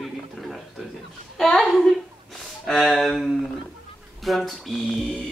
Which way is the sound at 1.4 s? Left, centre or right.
Centre.